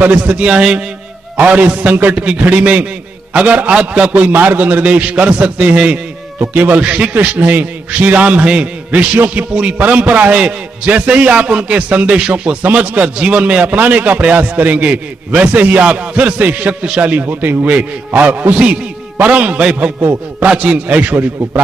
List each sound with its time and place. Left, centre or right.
0.0 s a man's voice: right
6.8 s a man's voice: right
18.5 s a man's voice: right